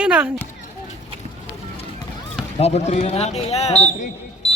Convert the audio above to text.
Yun ah. Number 3 na naman. Number 3.